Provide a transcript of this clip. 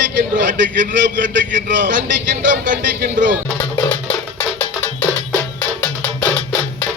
கண்டிக்கின்றோம், கண்டிக்கின்றோம், கண்டிக்கின்றோம், கண்டிக்கின்றோம்.